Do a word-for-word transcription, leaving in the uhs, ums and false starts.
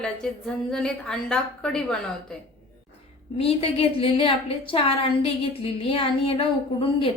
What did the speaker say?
झणझणीत अंडा कढी बनवते. मी इथं घेतलेली आपले चार अंडी घेतलेली आणि याला उकडून घेतले.